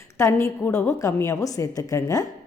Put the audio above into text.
தண்ணி கூடவோ கம்மியாகவோ சேர்த்துக்கங்க.